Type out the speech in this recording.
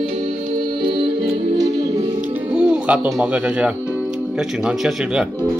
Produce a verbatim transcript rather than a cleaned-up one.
Cá tôm mò cái cái cái chuyện hàng chết rồi.